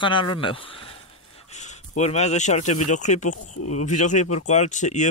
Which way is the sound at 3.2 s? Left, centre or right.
Left.